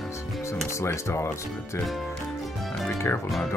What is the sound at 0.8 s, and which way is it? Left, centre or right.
Speech, left.